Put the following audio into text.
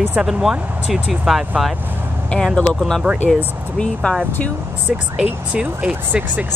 371-2255. And the local number is 352-682-8667.